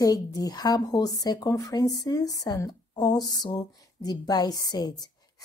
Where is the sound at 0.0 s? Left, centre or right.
Left.